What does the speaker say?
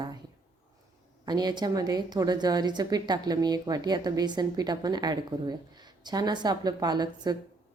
आहे. आणि याच्यामध्ये थोडं ज्वारीचं पीठ टाकलं मी एक वाटी. आता बेसन पीठ आपण ॲड करूया. छान असं आपलं पालकचं.